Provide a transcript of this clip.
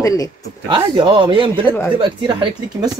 موديلات. عادي. هي موديلات حلو قوي. بتبقى كتير حضرتك ليكي بس.